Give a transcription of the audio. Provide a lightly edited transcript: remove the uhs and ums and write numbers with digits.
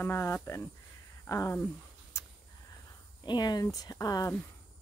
Up, and